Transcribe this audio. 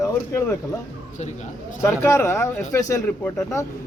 ಅವ್ರು ಕೇಳಬೇಕಲ್ಲ. ಸರ್ಕಾರ FSL ರಿಪೋರ್ಟನ್ನು.